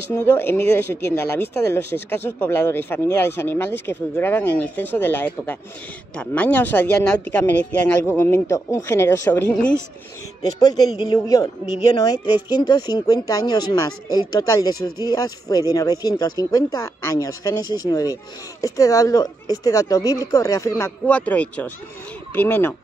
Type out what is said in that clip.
Desnudo en medio de su tienda, a la vista de los escasos pobladores, familiares y animales que figuraban en el censo de la época. Tamaña osadía náutica merecía en algún momento un generoso brindis. Después del diluvio vivió Noé 350 años más. El total de sus días fue de 950 años. Génesis 9. Este dato bíblico reafirma cuatro hechos. Primero,